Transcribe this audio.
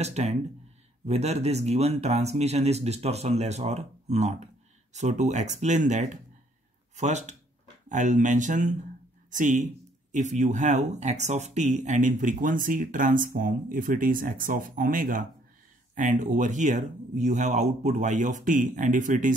Understand whether this given transmission is distortionless or not. So to explain that, first I'll mention, see, if you have x of t and in frequency transform, if it is x of omega, and over here you have output y of t, and if it is